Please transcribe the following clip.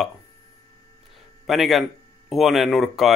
Pänikän huoneen nurkkaa.